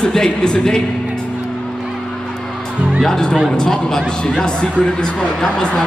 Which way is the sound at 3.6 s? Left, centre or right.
Centre.